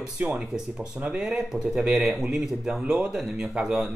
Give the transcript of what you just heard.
Opzioni che si possono avere: potete avere un limite di download, nel mio caso.